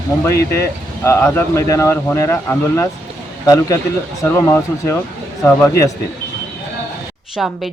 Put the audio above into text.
मुंबई येथे आझाद मैदानावर होणाऱ्या आंदोलनास तालुक्यातील सर्व महसूल सेवक सहभागी असतील. श्याम.